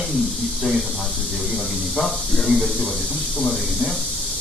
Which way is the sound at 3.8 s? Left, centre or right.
Right.